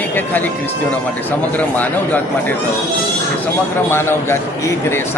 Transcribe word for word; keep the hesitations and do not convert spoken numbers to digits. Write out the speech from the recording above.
કે ખાલી ખ્રિસ્તીઓના માટે, સમગ્ર માનવજાત માટે થયો કે સમગ્ર માનવજાત એક રહે.